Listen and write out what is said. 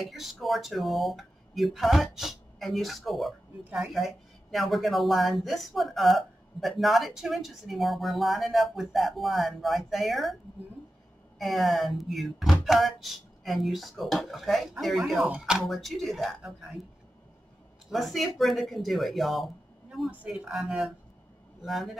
Your score tool, you punch and you score. Okay. Okay. Now we're going to line this one up, but not at 2 inches anymore. We're lining up with that line right there. And you punch and you score. Okay. Oh, there you go. I'm going to let you do that. Okay. Let's see if Brenda can do it, y'all. I want to see if I have. Line it